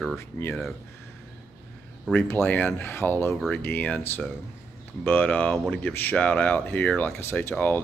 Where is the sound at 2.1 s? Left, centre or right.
Left.